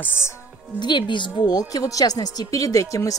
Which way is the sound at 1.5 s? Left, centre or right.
Left.